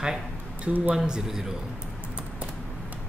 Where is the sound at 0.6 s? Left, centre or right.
Right.